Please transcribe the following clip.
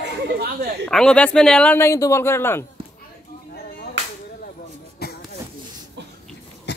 আঙ্গো batsman এলান না কিন্তু বল করে লান।